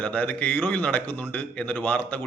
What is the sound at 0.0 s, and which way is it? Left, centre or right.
A man's voice, left.